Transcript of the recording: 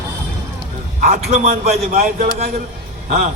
आतलं मान पाहिजे, बाहेर त्याला काय केलं? हा.